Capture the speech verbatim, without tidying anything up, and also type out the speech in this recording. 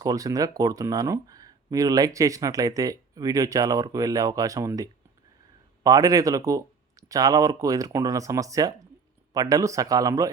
చేసుకోవాల్సిందిగా కోరుతున్నాను. మీరు లైక్ చేసినట్లయితే వీడియో చాలా వరకు వెళ్ళే అవకాశం ఉంది. పాడి రైతులకు చాలా వరకు ఎదుర్కొంటున్న సమస్య పడ్డలు సకాలంలో.